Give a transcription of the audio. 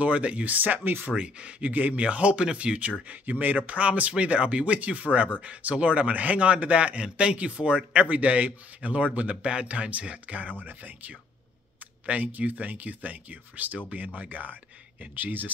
Lord, that you set me free. You gave me a hope and a future. You made a promise for me that I'll be with you forever. So, Lord, I'm going to hang on to that and thank you for it every day. And, Lord, when the bad times hit, God, I want to thank you. Thank you, thank you, thank you for still being my God. In Jesus'